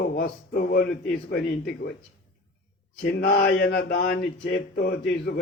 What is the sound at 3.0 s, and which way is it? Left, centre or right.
Speech, left.